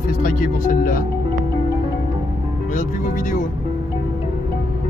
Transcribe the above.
Fait striker pour celle-là. Je regarde plus vos vidéos.